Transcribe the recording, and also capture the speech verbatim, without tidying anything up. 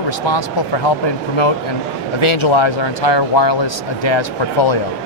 Responsible for helping promote and evangelize our entire wireless D A S portfolio.